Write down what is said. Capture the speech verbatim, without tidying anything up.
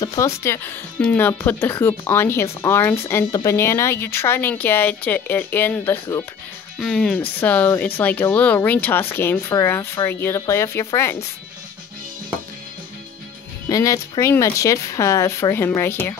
Supposed to mm, put the hoop on his arms, and the banana, you try to get it in the hoop. Mm, so it's like a little ring toss game for, uh, for you to play with your friends. And that's pretty much it, uh, for him right here.